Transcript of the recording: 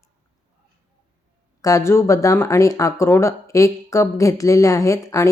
काजू, बदाम आणि अक्रोड 1 कप घेतलेले आहेत आणि.